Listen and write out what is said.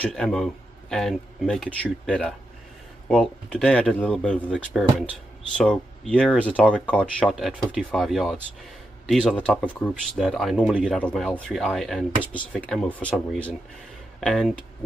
Ammo and make it shoot better. Well, today I did a little bit of an experiment. So here is a target card shot at 55 yards. These are the type of groups that I normally get out of my L3I and this specific ammo for some reason. And